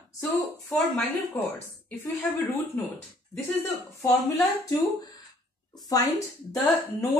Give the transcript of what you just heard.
So for minor chords, if you have a root note, this is the formula to find the note.